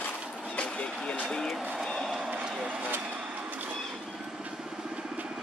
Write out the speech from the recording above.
Jê̆ kiên bi.